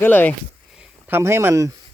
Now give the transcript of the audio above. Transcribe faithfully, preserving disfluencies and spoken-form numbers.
ก็เลย ทำให้มัน